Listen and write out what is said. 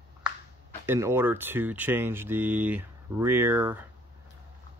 In order to change the rear